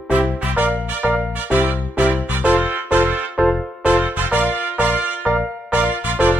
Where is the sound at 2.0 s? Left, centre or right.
Right.